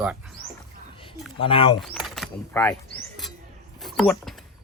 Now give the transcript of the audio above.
อด มะนาว ลงไป ตวด